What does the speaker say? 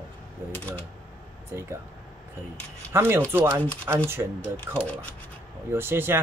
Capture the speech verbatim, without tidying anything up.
有一个这个可以，它没有做安安全的扣啦，有些现在。